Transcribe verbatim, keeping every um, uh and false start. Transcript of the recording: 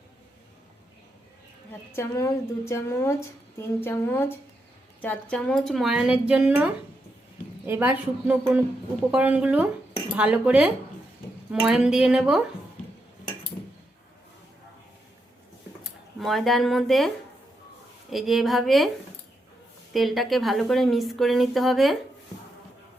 এক চামচ, দু চামচ, তিন চামচ, চার চামচ ময়ানের জন্য। এবার শুকনো উপকরণগুলো ভালো করে ময়াম দিয়ে নেব। ময়দার মধ্যে এই যে এভাবে তেলটাকে ভালো করে মিক্স করে নিতে হবে।